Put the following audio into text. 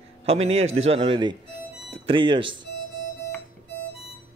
How many years this one already? 3 years.